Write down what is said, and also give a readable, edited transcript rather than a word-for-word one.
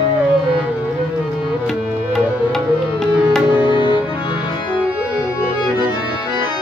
(no speech)